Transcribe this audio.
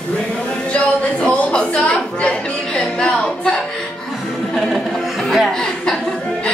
Joe, this old stuff didn't even melt. Yeah.